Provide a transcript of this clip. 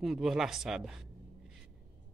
Com duas laçadas.